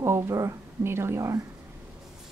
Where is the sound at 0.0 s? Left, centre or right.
Right.